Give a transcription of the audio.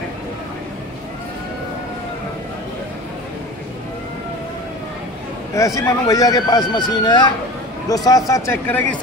ऐसी मनु भैया के पास मशीन है जो साथ साथ चेक करेगी।